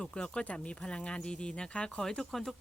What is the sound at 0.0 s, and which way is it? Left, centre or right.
Speech, centre.